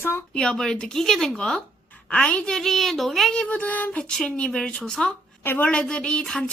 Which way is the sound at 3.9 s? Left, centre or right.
Centre.